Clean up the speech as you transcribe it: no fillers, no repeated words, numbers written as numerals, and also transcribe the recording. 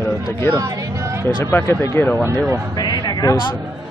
Pero te quiero. Que sepas que te quiero, Juan Diego. Que es.